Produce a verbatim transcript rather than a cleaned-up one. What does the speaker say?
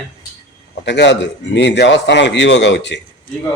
అట్ట కాదు, మీ దేవస్థానాలకు ఈవోగా వచ్చి. ఈగో.